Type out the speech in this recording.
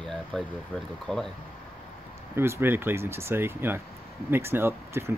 Played with really good quality. It was really pleasing to see, you know, mixing it up, different.